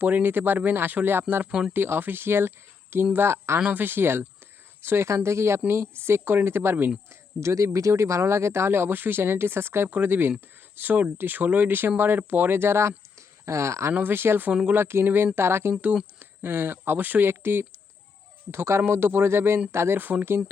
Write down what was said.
পড়ে নিতে পারবেন আসলে আপনার ফোনটি অফিসিয়াল কিংবা আনঅফিসিয়াল। সো এখান থেকেই আপনি চেক করে নিতে পারবেন। যদি ভিডিওটি ভালো লাগে তাহলে অবশ্যই চ্যানেলটি সাবস্ক্রাইব করে দিবেন। সো 16ই ডিসেম্বরের পরে যারা আনঅফিসিয়াল ফোনগুলো কিনবেন তারা কিন্তু অবশ্যই একটি ধোকার মধ্যে পড়ে যাবেন, তাদের ফোন কিন্তু।